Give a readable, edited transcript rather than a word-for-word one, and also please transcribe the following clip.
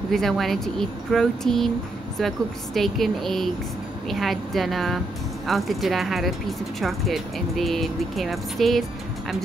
because I wanted to eat protein. So I cooked steak and eggs. We had dinner. After dinner, I had a piece of chocolate, and then we came upstairs. I'm